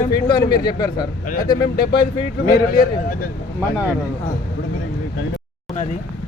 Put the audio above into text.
ఫీట్లు అని మీరు చెప్పారు సార్. అయితే మేము 75 ఫీట్లు మీరు క్లియర్ మన ఇప్పుడు మీరు ఉన్నది.